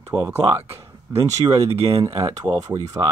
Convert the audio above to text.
12 o'clock. Then she read it again at 12:45.